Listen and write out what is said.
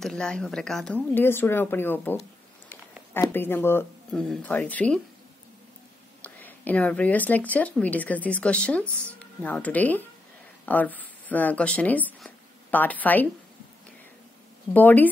Wabarakatuh. Dear student, open your book at page number 43. In our previous lecture, we discussed these questions. Now today, our question is part 5. Bodies.